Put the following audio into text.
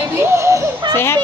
Say happy.